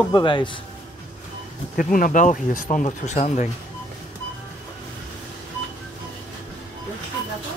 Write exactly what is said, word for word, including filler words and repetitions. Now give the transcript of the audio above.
Bewijs. Dit moet naar België, standaard verzending.